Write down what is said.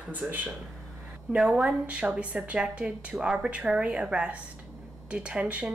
Position. No one shall be subjected to arbitrary arrest, detention.